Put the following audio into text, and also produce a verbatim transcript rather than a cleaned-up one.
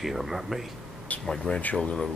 Them, not me. My grandchildren are.